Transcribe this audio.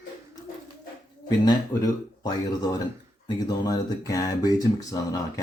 പിന്നെ ഒരു പയർ തോരൻ. എനിക്ക് തോന്നുന്നു അതിനകത്ത് ക്യാബേജ് മിക്സ് ആണ്.